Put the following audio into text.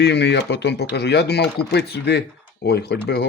Рівний, я потім покажу. Я думав купити сюди. Ой, хоч би.